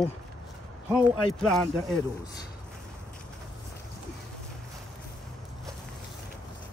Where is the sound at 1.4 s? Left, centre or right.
Centre.